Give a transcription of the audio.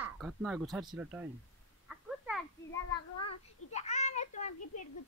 कतना गुछार छिला टाइम? कुछार छिला लगो इते आने तुमान के फिर।